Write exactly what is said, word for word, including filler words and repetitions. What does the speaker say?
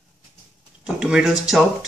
Two tomatoes chopped.